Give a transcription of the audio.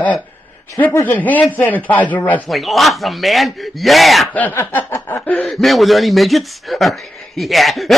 Strippers and hand sanitizer wrestling. Awesome, man. Yeah. Man, were there any midgets? Yeah.